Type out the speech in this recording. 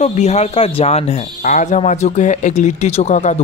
तो बिहार का जान है। आज हम आ चुके हैं एक लिट्टी चोखा का।